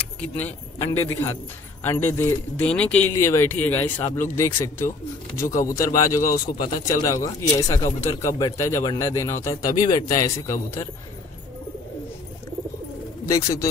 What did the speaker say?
कितने अंडे देने के लिए बैठी है गाइस, आप लोग देख सकते हो। जो कबूतरबाज होगा उसको पता चल रहा होगा कि ऐसा कबूतर कब बैठता है, जब अंडा देना होता है तभी बैठता है ऐसे कबूतर। देख सकते हो।